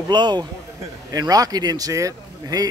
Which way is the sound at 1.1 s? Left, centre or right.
Right.